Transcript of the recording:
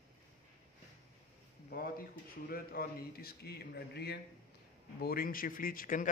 बहुत ही खूबसूरत और नीट इसकी एम्ब्रॉयडरी है। Boring Schiffli chicken.